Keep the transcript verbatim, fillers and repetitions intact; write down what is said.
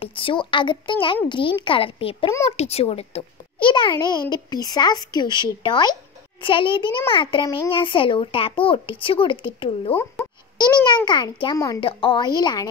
ഒട്ടിച്ചു. അകത്ത് ഞാൻ ഗ്രീൻ കളർ പേപ്പറും ഒട്ടിച്ചു കൊടുത്തു. ഇതാണ് എന്റെ പിസ്സ സ്ക്യൂഷി ടോയ്. ചിലതിന് മാത്രമേ ഞാൻ സെലോ ടാപ്പ് ഒട്ടിച്ചു കൊടുത്തിട്ടുള്ളൂ. ഇനി ഞാൻ കാണിക്കാൻ പോകുന്നത് ഓയിലാണ്.